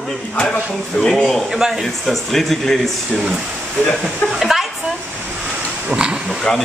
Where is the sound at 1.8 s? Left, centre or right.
Centre.